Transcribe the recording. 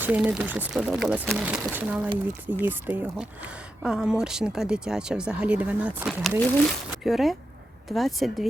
Ще й не дуже сподобалось, вона вже починала їсти його. А моршинка дитяча взагалі 12 гривень. Пюре 22.